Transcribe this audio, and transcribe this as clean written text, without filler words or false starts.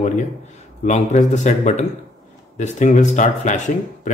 Over here, long press the set button, this thing will start flashing.